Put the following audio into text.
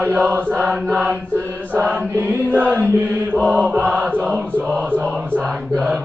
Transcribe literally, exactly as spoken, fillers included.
有善男子、善女人，于佛法中所诵善根。